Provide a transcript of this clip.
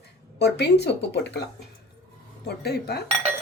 ஒரு பிஞ்ச் உப்பு போட்டுக்கலாம். போட்டு இப்போ